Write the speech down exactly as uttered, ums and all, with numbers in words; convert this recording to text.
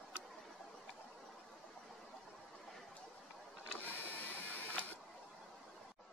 (no speech)